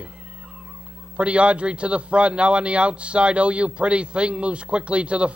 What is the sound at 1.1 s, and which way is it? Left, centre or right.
A man's voice, right.